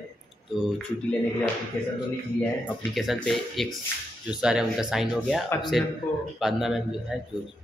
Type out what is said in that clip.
तो छुट्टी लेने के लिए एप्लीकेशन तो लिख लिया है, एप्लीकेशन पे एक जो सर है उनका साइन हो गया। अब सिर्फ पदना मैम जो है जो।